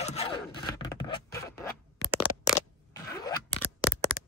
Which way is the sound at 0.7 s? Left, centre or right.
Centre.